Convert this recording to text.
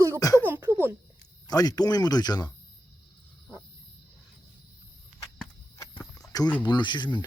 이거 표본, 표본. 아니, 똥이 묻어 있잖아. 저기서 물로 씻으면 돼.